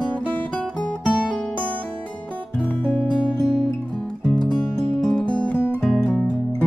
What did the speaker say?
(no speech)